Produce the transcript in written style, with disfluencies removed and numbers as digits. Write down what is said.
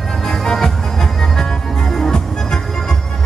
(no speech)